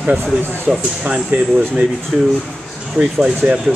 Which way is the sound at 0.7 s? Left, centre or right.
Centre.